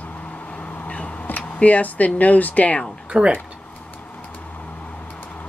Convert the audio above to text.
Yes, then nose down. Correct.